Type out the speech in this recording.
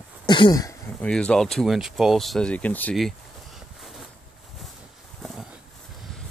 We used all 2-inch posts, as you can see.